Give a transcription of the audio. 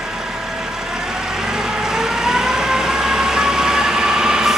(no speech)